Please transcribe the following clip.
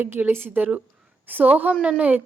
ಕೆಳಗಿಳಿಸಿದರು. ಸೋಹಮ್ನನ್ನು.